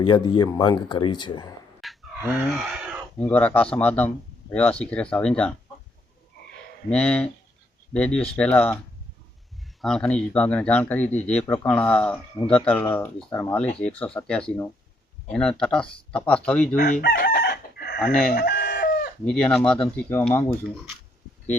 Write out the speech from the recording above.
ફરિયાદીએ માંગ કરી છે. હું હિંગોરા કાસમ આદમ, રહેવાસી ખીરસરા વિંઝાણ. મેં 2 દિવસ પહેલાં ખાણ ખનીજ વિભાગને જાણ કરી હતી, જે પ્રકરણ આ મુંધાતળ વિસ્તારમાં હાલે છે 187નું, એનો તપાસ થવી જોઈએ. અને મીડિયાના માધ્યમથી કહેવા માગું છું કે